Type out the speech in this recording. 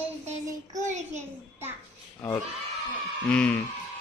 వెళ్తా, కూలికి వెళ్తా. ఓకే.